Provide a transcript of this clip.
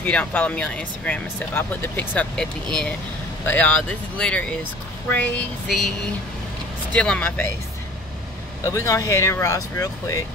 If you don't follow me on Instagram and stuff, I'll put the pics up at the end. But y'all, this glitter is crazy. Still on my face. But we're gonna head in Ross real quick.